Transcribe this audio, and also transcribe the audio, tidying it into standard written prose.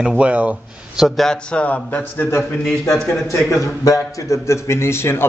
Well. So that's the definition. That's going to take us back to the definition.